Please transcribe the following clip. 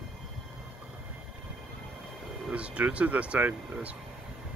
It's Johnson this time. It's